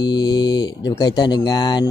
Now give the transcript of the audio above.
Berkaitan dengan.